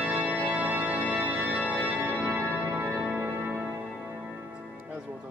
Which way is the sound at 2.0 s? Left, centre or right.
Right.